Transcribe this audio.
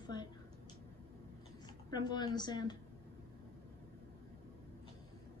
Fight. But I'm going in the sand.